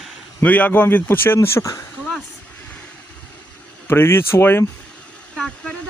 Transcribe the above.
Ну як вам відпочиночок? Клас. Привіт своїм. Так, передай.